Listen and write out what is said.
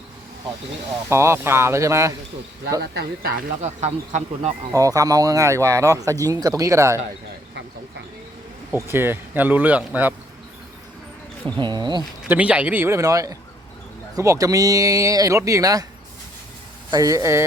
ถอดตรงนี้ออก อ๋อผ่าเลยใช่ไหม สุดแล้วเราตั้งที่สามแล้วก็ค้ำตัวนอกเอา อ๋อคำเอาง่ายๆกว่าเนาะถ้ายิงกับตรงนี้ก็ได้ ใช่ใช่ค้ำสองฝั่ง โอเคงั้นรู้เรื่องนะครับอื้อหือจะมีใหญ่กว่านี้อีกไหมเนี่ยพี่น้อย คือบอกจะมีไอ้รถนี่อีกนะไอ้